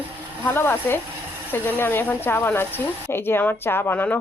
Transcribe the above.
ভালোবাসে, সেজন্য আমি এখন চা বানাচ্ছি। এই যে আমার চা বানানো।